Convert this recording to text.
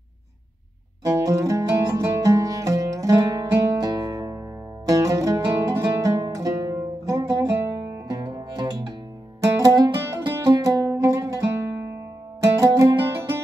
(no speech)